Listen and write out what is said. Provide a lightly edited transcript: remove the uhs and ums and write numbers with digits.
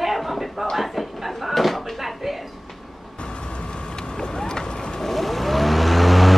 Had one before. I said, you got long one, but not this.